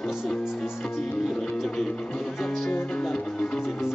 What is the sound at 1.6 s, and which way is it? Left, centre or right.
Music, centre.